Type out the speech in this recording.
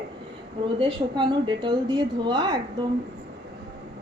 রোদে শুকানো, ডেটল দিয়ে ধোয়া একদম।